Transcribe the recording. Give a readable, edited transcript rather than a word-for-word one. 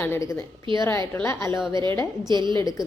എടുക്കുന്നത്. പ്യുവറായിട്ടുള്ള അലോവേരയുടെ ജെല്ലെടുക്കുന്നത്.